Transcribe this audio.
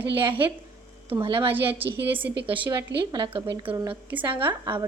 झालेले आहेत. तुम्हाला माझी आजची ही रेसिपी कशी वाटली मला कमेंट करून नक्की सांगा.